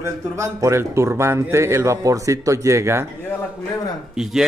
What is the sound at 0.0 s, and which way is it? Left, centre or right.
Speech, right.